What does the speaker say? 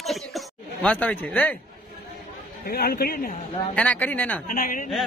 मस्त अबै छै रे। एना करी ने, एना। एना करी।